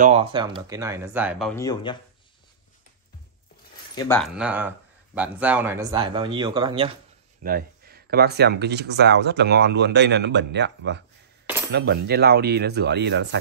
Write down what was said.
Đo xem là cái này nó dài bao nhiêu nhá. Cái bản dao này nó dài bao nhiêu các bác nhá. Đây, các bác xem cái chiếc dao rất là ngon luôn. Đây là nó bẩn đấy ạ. Và nó bẩn chứ lau đi, nó rửa đi là nó sạch.